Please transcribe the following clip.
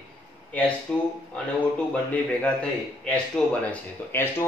H2 અને O2 બંને ભેગા થઈ H2O બને છે. તો H2